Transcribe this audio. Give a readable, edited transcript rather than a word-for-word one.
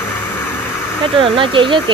Nyob rau ntawm no ces yog kev.